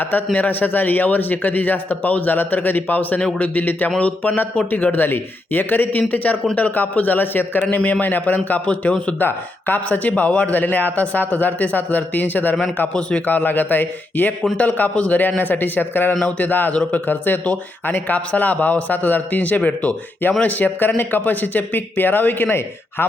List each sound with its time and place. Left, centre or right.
0.0 s a man's voice: left
13.0 s a man's voice: centre
13.2 s a man's voice: left